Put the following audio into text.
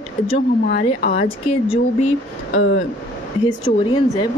जो हमारे आज के जो भी हिस्टोरियंस है।